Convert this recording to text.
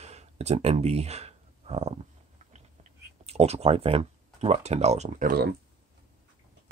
It's an Enbee ultra quiet fan, about $10 on Amazon.